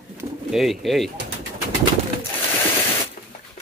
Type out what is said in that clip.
Hey, hey.